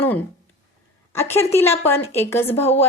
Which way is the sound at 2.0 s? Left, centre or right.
Left.